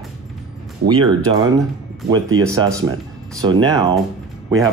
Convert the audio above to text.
We are done with the assessment. So now we have